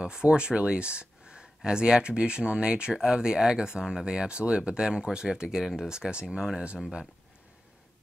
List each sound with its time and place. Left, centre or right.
0.0 s speech: centre
5.9 s speech: centre